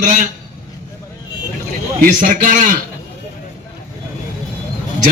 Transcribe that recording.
ಈ ಸರ್ಕಾರ.